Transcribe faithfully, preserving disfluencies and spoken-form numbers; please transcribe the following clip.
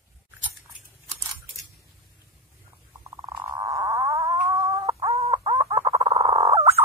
(no speech)